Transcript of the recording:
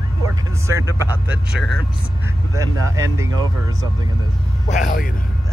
More concerned about the germs than ending over or something in this. Well, you know.